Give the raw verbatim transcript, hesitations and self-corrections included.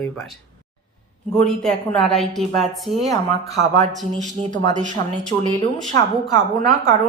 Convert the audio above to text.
এবার। ঘড়িতে এখন আড়াইটে বাজে। আমার খাবার জিনিস নিয়ে তোমাদের সামনে চলে এলুম। সাবু খাবো না, কারণ।